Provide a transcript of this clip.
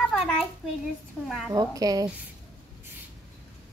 But I squeeze this tomato. Okay.